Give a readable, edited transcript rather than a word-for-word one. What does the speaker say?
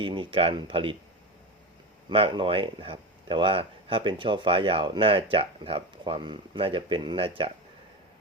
มีการผลิต มากน้อยนะครับ แต่ว่าถ้าเป็นช่อฟ้ายาวน่าจะนะครับ ความน่าจะเป็นน่าจะ